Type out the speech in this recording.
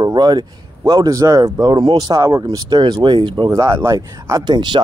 Rudd. Well deserved, bro. The Most High work in mysterious ways, bro. Because I think Shy.